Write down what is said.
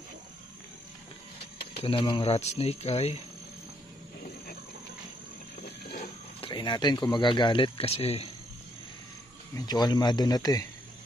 Ito namang rat snake ay try natin kung magagalit kasi medyo kalmado na to eh.